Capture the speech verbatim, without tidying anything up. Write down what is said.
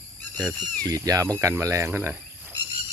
จะฉีดยาป้องกันแมลงเขาหน่อย